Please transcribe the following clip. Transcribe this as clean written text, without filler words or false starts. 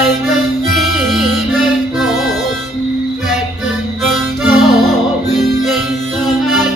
The seabirds call, threaten the storm with international.